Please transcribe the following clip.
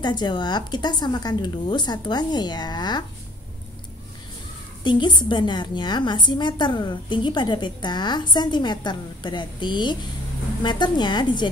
Kita jawab, kita samakan dulu satuannya ya. Tinggi sebenarnya masih meter, tinggi pada peta sentimeter. Berarti meternya